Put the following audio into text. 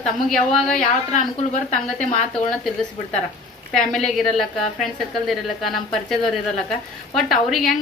ತಮಗೆ ಯಾವಾಗ ಯಾವ ಥರ ಅನುಕೂಲ ಬರುತ್ತೆ ಹಂಗತೆ ಮಾತುಗಳನ್ನ ತಿರುಗಿಸ್ಬಿಡ್ತಾರೆ. ಫ್ಯಾಮಿಲಿಯಾಗ ಇರಲ್ಲಕ್ಕ, ಫ್ರೆಂಡ್ ಸರ್ಕಲ್ದು ಇರಲ್ಲಕ್ಕ, ನಮ್ಮ ಪರಿಚಯದವ್ರು ಇರಲ್ಲಕ್ಕ, ಒಟ್ಟು ಅವ್ರಿಗೆ ಹೆಂಗೆ.